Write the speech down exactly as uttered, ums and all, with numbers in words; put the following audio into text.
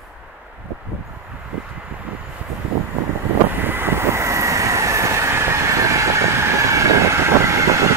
(no speech)